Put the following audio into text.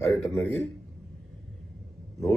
ఆడిటర్ని అడిగి. నో.